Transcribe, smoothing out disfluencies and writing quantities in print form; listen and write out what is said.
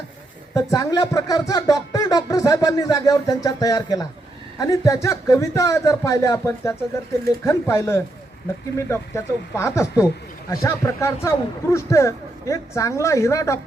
तर चांगल्या प्रकारचा डॉक्टर डॉक्टर साहेबांनी जागेवर त्यांच्या तयार केला. आणि त्याच्या कविता जर पाहिल्या आपण, त्याचं जर ते लेखन पाहिलं, नक्की मी त्याचं पाहत असतो, अशा प्रकारचा उत्कृष्ट एक चांगला हिरा डॉक्टर.